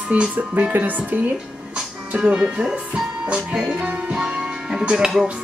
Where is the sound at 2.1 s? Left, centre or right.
Centre.